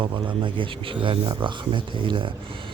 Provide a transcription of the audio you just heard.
Babalarına, geçmişlerine rahmet eyle.